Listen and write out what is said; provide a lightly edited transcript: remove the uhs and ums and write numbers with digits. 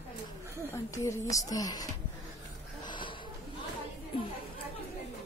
Until reach there.